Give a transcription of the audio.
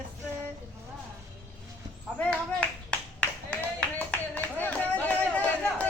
হবে হবে। হয়েছে।